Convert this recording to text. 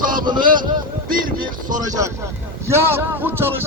Hesabını bir bir soracak. Ya bu çalışma